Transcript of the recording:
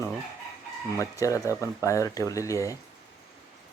मच्छर आता आपण पायावर ठेवलेली आहे.